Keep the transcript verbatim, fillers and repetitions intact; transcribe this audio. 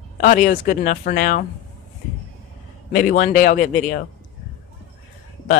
Audio's good enough for now. Maybe one day I'll get video. But